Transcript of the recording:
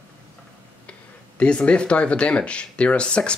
There's leftover damage. There are 6